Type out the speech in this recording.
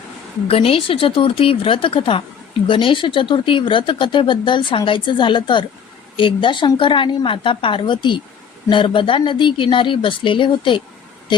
गणेश चतुर्थी व्रतकथा. गणेश चतुर्थी व्रतकथेबद्दल सांगायचं झालं तर एकदा शंकर आणि माता पार्वती नर्मदा नदी किनारी बसलेले होते.